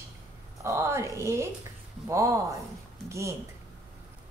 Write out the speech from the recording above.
और एक बॉल, गेंद।